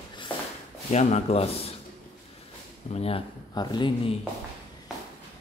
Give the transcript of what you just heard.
Я на глаз. У меня орлиный.